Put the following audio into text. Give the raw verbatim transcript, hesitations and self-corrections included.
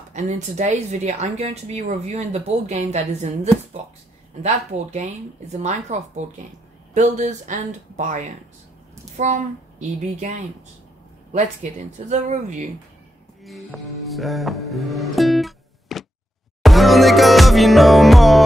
And in today's video I'm going to be reviewing the board game that is in this box. And that board game is the Minecraft board game, Builders and Biomes, from E B Games. Let's get into the review. I don't think I love you no more.